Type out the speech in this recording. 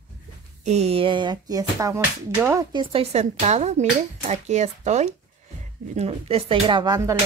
Y aquí estamos. Yo aquí estoy sentada, mire, aquí estoy. Estoy grabándole.